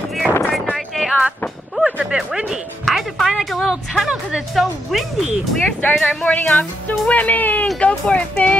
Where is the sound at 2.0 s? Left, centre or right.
Centre.